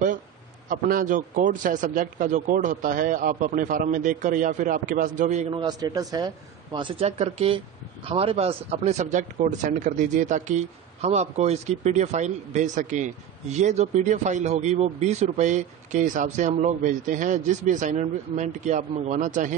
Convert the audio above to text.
अपना जो कोड्स है, सब्जेक्ट का जो कोड होता है, आप अपने फार्म में देखकर या फिर आपके पास जो भी इग्नू का स्टेटस है वहाँ से चेक करके हमारे पास अपने subject code send कर दीजिए ताकि हम आपको इसकी PDF file भेज सकें। ये जो PDF file होगी वो 20 रुपये के हिसाब से हम लोग भेजते हैं, जिस भी असाइनमेंट की आप मंगवाना चाहें।